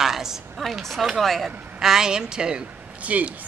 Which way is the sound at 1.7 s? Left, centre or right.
Centre.